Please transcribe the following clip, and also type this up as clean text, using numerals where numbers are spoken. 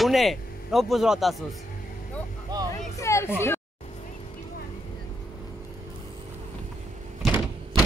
Une, nu au pus roata sus. Nu.